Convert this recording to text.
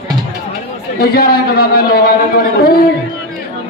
ते ज्हारां दी तदाद लोक आए दे थुआढ़े कोल।